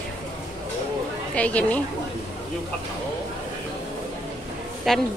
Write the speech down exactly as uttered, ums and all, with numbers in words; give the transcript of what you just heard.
Kayak gini. Dan.